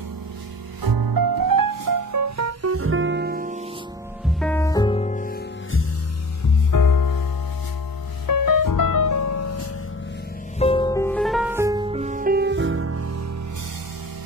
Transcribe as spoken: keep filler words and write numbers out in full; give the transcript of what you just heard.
(no speech)